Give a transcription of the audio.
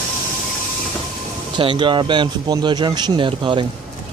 Tangara bound for Bondi Junction, now departing.